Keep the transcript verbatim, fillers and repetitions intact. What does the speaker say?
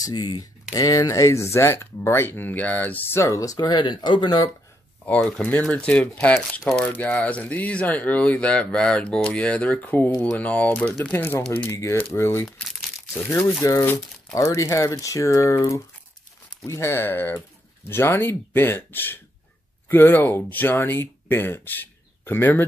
See, and a Zach Britton, guys. So let's go ahead and open up our commemorative patch card, guys. And these aren't really that valuable. Yeah, they're cool and all, but it depends on who you get, really. So here we go. I already have a Chiro. We have Johnny Bench. Good old Johnny Bench. Commemorative.